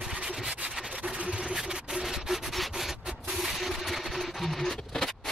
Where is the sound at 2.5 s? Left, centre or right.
Centre.